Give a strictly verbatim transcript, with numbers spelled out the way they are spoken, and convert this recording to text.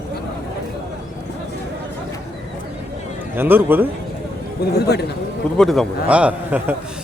எந்த ஊருக்கு போகுது? புதுப்பட்டு தான் போகுதா?